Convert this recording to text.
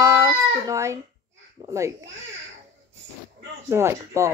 Past 9. Not like Bob.